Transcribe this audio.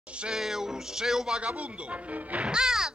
Seu vagabundo. Ah.